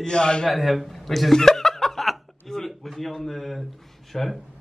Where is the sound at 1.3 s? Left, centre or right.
Centre.